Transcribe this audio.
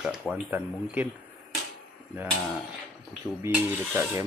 Kat Kuantan mungkin. Pucuk ubi dekat.